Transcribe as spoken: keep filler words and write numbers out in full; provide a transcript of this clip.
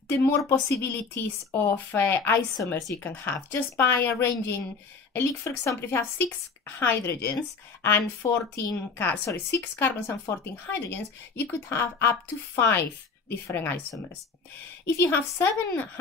the more possibilities of uh, isomers you can have just by arranging, like for example, if you have six hydrogens and fourteen, car sorry, six carbons and fourteen hydrogens, you could have up to five different isomers. If you have seven